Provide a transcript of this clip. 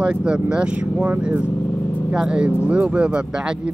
Like the mesh one is got a little bit of a baggy.